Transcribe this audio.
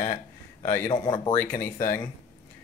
You don't want to break anything.